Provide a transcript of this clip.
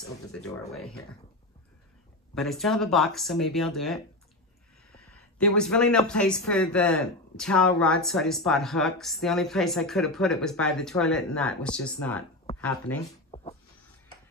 Over the doorway here. But I still have a box, so maybe I'll do it. There was really no place for the towel rod, so I just bought hooks. The only place I could have put it was by the toilet, and that was just not happening.